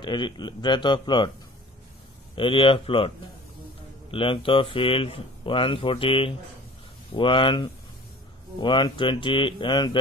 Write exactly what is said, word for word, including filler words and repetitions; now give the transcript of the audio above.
Breadth of plot, area of plot, length of field one forty, one, one twenty and.